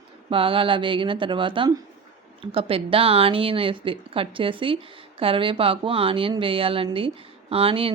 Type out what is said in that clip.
బాగా అలా వేగిన తర్వాత ఒక పెద్ద ఆనియన్ వేసి కట్ చేసి కరివేపాకు, ఆనియన్ వేయాలండి. ఆనియన్.